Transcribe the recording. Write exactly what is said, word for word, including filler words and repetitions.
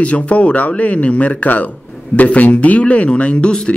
Favorable en un mercado, defendible en una industria.